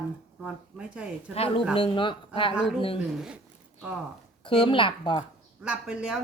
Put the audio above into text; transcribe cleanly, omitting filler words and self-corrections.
นอนไม่ใช่ พระรูปหนึ่งเนาะพระรูปหนึ่ง ก็ เคิมหลับบ่ หลับไปแล้ว